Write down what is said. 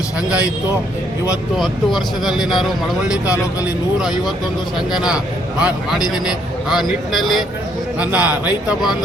ಸಂಘ ಇತ್ತು. ಇವತ್ತು 10 ವರ್ಷದಲ್ಲಿ ನಾನು ಮಳವಳ್ಳಿ ತಾಲೂಕಲ್ಲಿ 151 ಸಂಘನ ಮಾಡಿದ್ದೀನಿ. ಆ ನಿಟ್ಟಿನಲ್ಲಿ ನನ್ನ ರೈತ ಬಾಂಧವ.